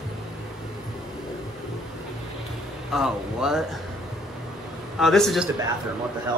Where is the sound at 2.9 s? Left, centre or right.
Centre.